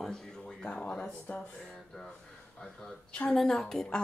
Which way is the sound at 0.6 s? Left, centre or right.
Centre.